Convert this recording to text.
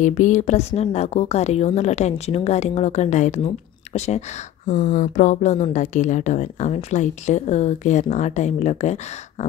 Baby പ്രശ്നം ഉണ്ടാക്കുമോ കരയുമോ എന്നുള്ള ടെൻഷനും കാര്യങ്ങളൊക്കെ ഉണ്ടായിരുന്നു. പക്ഷേ പ്രോബ്ലം ഒന്നും ഉണ്ടാക്കിയില്ല കേട്ടോ അവൻ. ഫ്ലൈറ്റിൽ കയറുന്ന ആ ടൈമിലൊക്കെ.